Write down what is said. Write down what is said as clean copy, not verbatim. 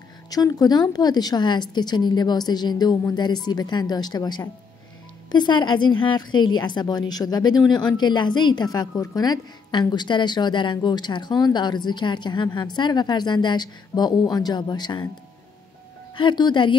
چون کدام پادشاه است که چنین لباس ژنده و مندرسی به تن داشته باشد؟ پسر از این حرف خیلی عصبانی شد و بدون آنکه لحظه ای تفکر کند انگشترش را در انگشت چرخاند و آرزو کرد که هم همسر و فرزندش با او آنجا باشند. هر دو در یک.